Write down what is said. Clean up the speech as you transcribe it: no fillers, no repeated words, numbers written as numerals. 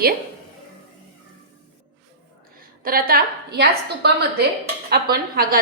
तर आता याच तुपामध्ये आपण हा